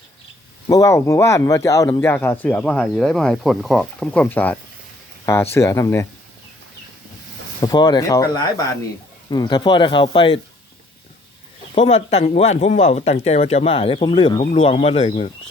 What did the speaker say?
เมื่อเว้ามื้อวานว่าจะเอาน้ำยาฆ่าเชื้อมาให้ ได้มาให้พ่นคอกทำความสะอาดฆ่าเชื้อนำแน่ ถ้าพอได้เขา เห็บกันหลายบาดนี่ ถ้าพอได้เขาไป ผมว่าตั้ง มื้อวานผมว่าตั้งใจว่าจะมาเด้ ผมลืม ผมล่วงมาเลยมื้อ